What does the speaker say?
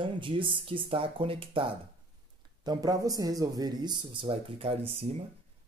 Não diz que está conectado. Então, para você resolver isso, você vai clicar em cima.